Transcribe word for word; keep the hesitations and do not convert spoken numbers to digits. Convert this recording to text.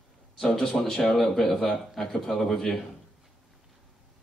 So I just want to share a little bit of that a cappella with you.